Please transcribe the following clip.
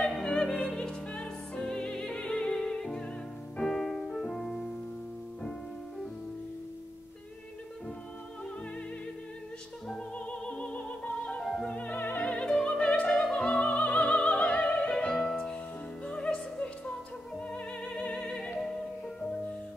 Mir nicht versiegen. Den breiten Strom am Bett hab ich geweint, weiß nicht vor Tränen.